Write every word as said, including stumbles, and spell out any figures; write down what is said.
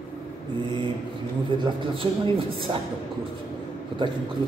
I, i mówię, dla, dlaczego oni wracają, kurczę, po takim krótkim.